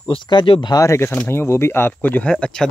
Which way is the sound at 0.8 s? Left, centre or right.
Left.